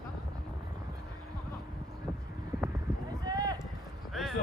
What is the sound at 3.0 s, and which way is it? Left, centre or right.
Run, centre.